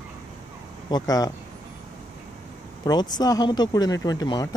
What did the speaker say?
ఒక ప్రోత్సాహంతో కూడినటువంటి మాట.